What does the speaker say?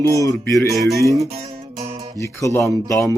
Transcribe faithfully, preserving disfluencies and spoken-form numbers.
Olur bir evin yıkılan damı.